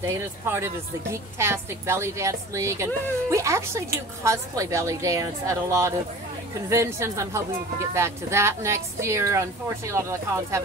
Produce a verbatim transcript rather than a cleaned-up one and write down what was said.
Dana's part of is the Geektastic Belly Dance League, and we actually do cosplay belly dance at a lot of conventions. I'm hoping we can get back to that next year. Unfortunately, a lot of the cons haven't.